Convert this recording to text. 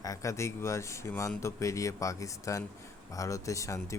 একাধিকবার সীমান্ত পেরিয়ে পাকিস্তান ভারতের শান্তি।